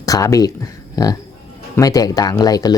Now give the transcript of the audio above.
ขาเบรกนะ ไม่แตกต่างอะไรกันเลย